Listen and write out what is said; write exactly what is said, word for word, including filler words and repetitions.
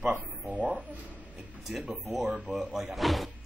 Before? It did before, but like I don't know.